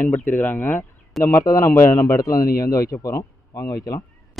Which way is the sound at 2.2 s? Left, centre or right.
Left.